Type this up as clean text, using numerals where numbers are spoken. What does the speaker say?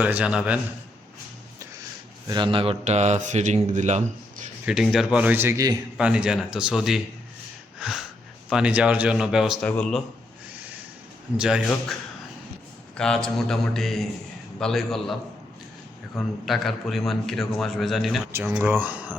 করে জানাবেন। রান্নাঘরটা ফিটিং দিলাম, ফিটিং দেওয়ার পর হয়েছে কি পানি যায় না, তো সৌদি পানি যাওয়ার জন্য ব্যবস্থা করলো। যাই হোক, কাজ মোটামুটি ভালোই করলাম। এখন টাকার পরিমাণ কীরকম আসবে জানি না। জঙ্গ।